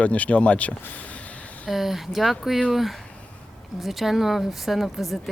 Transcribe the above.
Сьогоднішнього матчу. Дякую. Звичайно, все на позитиві.